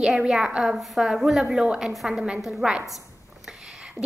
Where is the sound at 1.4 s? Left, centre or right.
Centre.